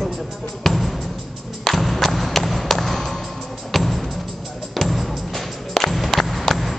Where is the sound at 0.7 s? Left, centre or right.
Centre.